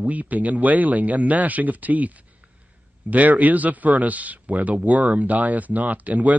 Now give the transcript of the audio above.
Weeping and wailing and gnashing of teeth. There is a furnace where the worm dieth not, and where